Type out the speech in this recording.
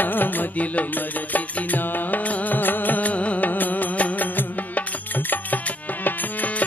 మదిలో మరచితినా.